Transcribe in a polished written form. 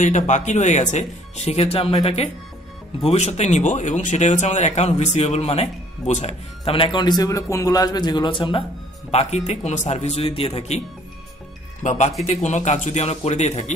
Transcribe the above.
এটা বাকি রয়ে গেছে, সেক্ষেত্রে আমরা এটাকে ভবিষ্যতে নিব এবং সেটাই হচ্ছে আমাদের অ্যাকাউন্ট রিসিভেবল মানে বোঝায়। তার মানে অ্যাকাউন্ট রিসিভেবলে কোনগুলো আসবে, যেগুলো হচ্ছে আমরা বাকিতে কোনো সার্ভিস যদি দিয়ে থাকি বা বাকিতে কোনো কাজ যদি আমরা করে দিয়ে থাকি।